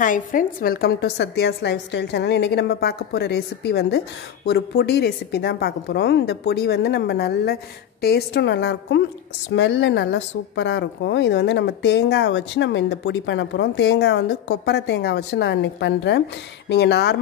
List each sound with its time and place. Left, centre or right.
0.0 s a woman's voice: left